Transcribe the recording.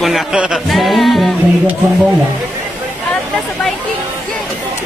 Sa Barangay Zamboanga. At nasa Vikings.